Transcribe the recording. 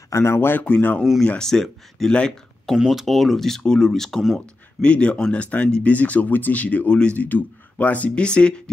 And na why Queen Naomi herself dey like comot all of these Oloris comot, make dem understand the basics of wetin she dey always dey do. But as e be say the